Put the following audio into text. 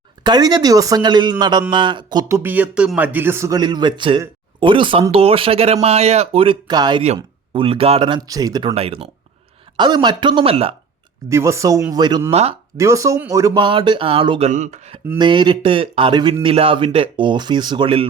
കഴിഞ്ഞ ദിവസങ്ങളിൽ നടന്ന ഖുതുബിയ്യത്ത് മജ്ലിസുകളിൽ വെച്ച് ഒരു സന്തോഷകരമായ ഒരു കാര്യം ഉദ്ഘാടനം ചെയ്തിട്ടുണ്ടായിരുന്നു. അത് മറ്റൊന്നുമല്ല, ദിവസവും ഒരുപാട് ആളുകൾ നേരിട്ട് അറിവിൻ നിലാവിന്റെ ഓഫീസുകളിൽ